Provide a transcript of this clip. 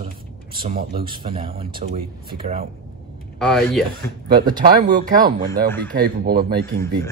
Sort of somewhat loose for now until we figure out. Yes, but the time will come when they'll be capable of making big